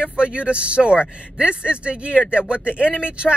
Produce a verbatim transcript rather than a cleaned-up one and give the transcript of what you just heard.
For you to soar. This is the year that what the enemy tried